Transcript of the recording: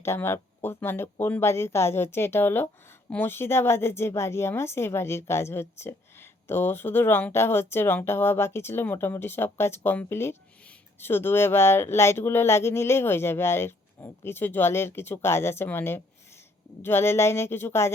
এটা আমার মানে কোন বাড়ির কাজ হচ্ছে, এটা হলো মুর্শিদাবাদের যে বাড়ি আমার, সেই বাড়ির কাজ হচ্ছে। তো শুধু রংটা হচ্ছে, রংটা হওয়া বাকি ছিল, মোটামুটি সব কাজ কমপ্লিট। শুধু এবার লাইটগুলো লাগিয়ে নিলেই হয়ে যাবে। আর কিছু জলের কিছু কাজ আছে, মানে জলের লাইনের কিছু কাজ।